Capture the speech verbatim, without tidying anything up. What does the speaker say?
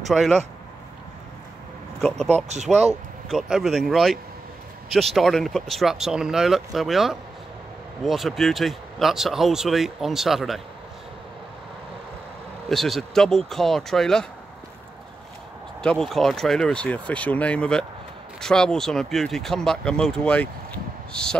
Trailer. Got the box as well. Got everything right. Just starting to put the straps on them now. Look, there we are. What a beauty. That's at Holsworthy on Saturday. This is a double car trailer. Double car trailer is the official name of it. Travels on a beauty. Come back the motorway.